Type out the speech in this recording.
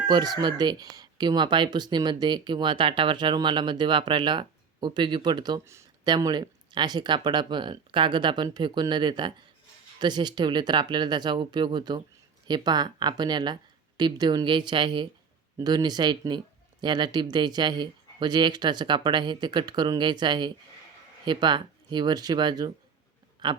पर्समध्ये किंवा पायपुसणीमध्ये किंवा ताटावरच्या रुमालामध्ये वापरायला उपयोगी पडतो. त्यामुळे असे कापड आपण कागद आपण फेकून न देता तसेच ठेवले तर आपल्याला त्याचा उपयोग होतो. हे पहा, आपण याला टीप देऊन घ्यायची आहे. दोन्ही साईडनी याला टीप द्यायची आहे व जे एक्स्ट्राचं कापड आहे ते कट करून घ्यायचं आहे. हे पहा, ही वरची बाजू.